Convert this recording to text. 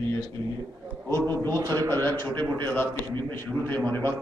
है इसके लिए। और वो बहुत सारे प्रोजेक्ट छोटे मोटे आज़ाद कश्मीर में शुरू थे हमारे वक्त।